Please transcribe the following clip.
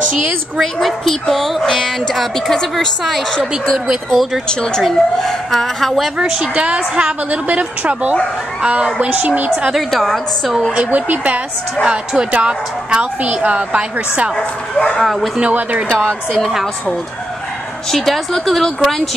She is great with people, and because of her size, she'll be good with older children. However, she does have a little bit of trouble when she meets other dogs, so it would be best to adopt Alfie by herself with no other dogs in the household. She does look a little grungy.